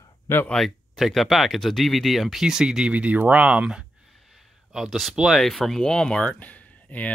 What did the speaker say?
No, I take that back. It's a DVD and PC DVD-ROM display from Walmart. And